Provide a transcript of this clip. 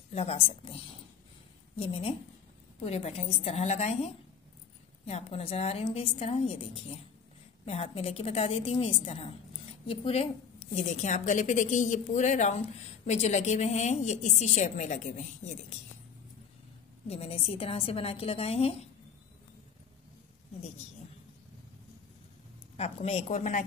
लगा सकते हैं। ये मैंने पूरे बटन इस तरह लगाए हैं, ये आपको नज़र आ रहे होंगे इस तरह। ये देखिए, मैं हाथ में लेके बता देती हूँ इस तरह। ये पूरे, ये देखिए आप गले पे देखिए, ये पूरे राउंड में जो लगे हुए हैं ये इसी शेप में लगे हुए हैं। ये देखिए, ये मैंने इसी तरह से बना के लगाए हैं। ये देखिए, आपको मैं एक और बना।